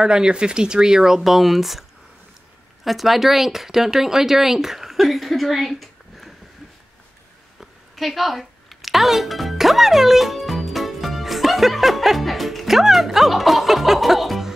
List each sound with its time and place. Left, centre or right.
0.0 s speech: centre
7.6 s music: centre